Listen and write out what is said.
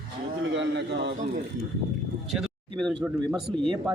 చేతులు కాలినాక. చేతుల మీద వచ్చినటువంటి విమర్శలు ఏ పార్టీ.